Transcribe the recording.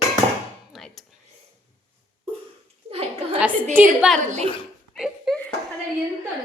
ಆಯ್ತು, ಅಷ್ಟಿರ್ಬಾರ್ದು. ಎಂತ?